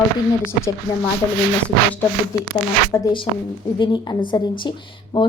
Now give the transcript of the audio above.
కౌండిన్య ఋషి చెప్పిన మాటలు విన్న సుదుష్టబుద్ధి తన ఉపదేశం విధిని అనుసరించి.